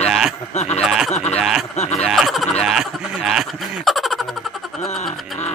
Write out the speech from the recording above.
Ya.